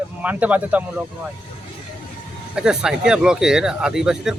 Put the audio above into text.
মানতে বাধ্যতামূলক নয়। আচ্ছা, সাঁইথিয়া ব্লকের আদিবাসীদের।